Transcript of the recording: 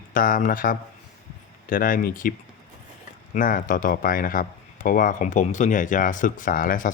ตามนะครับ จะได้มีคลิป หน้าต่อๆไปนะครับ เพราะว่าของผมส่วนใหญ่จะศึกษาและสะ